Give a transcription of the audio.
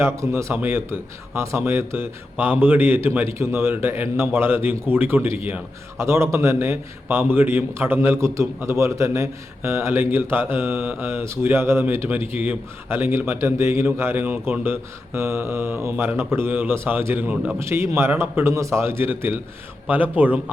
ആക്കുന്ന സമയത്ത്, ആ സമയത്ത് പാമ്പ് കടിയേറ്റ് മരിക്കുന്നവരുടെ എണ്ണം വളരെയധികം കൂടിക്കൊണ്ടിരിക്കുകയാണ്. അതോടൊപ്പം തന്നെ പാമ്പ് കടിയും കടന്നൽ കുത്തും അതുപോലെ തന്നെ അല്ലെങ്കിൽ സൂര്യാഘാതമേറ്റ് മരിക്കുകയും അല്ലെങ്കിൽ മറ്റെന്തെങ്കിലും കാര്യങ്ങൾ കൊണ്ട് മരണപ്പെടുകയുള്ള സാഹചര്യങ്ങളുണ്ട്. പക്ഷേ ഈ മരണപ്പെടുന്ന സാഹചര്യത്തിൽ പലപ്പോഴും.